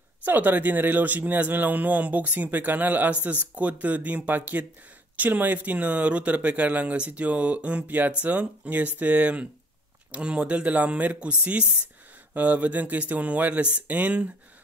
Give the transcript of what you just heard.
Salutare, tinerilor, și bine ați venit la un nou unboxing pe canal. Astăzi scot din pachet cel mai ieftin router pe care l-am găsit eu în piață. Este un model de la Mercusys. Vedem că este un wireless N.